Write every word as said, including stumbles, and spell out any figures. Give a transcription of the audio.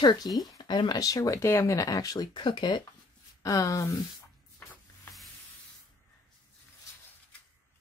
Turkey. I'm not sure what day I'm gonna actually cook it. Um,